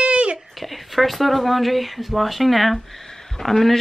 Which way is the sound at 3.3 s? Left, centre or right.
Centre.